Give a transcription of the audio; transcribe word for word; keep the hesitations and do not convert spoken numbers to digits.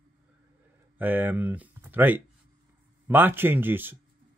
Um, right, my changes.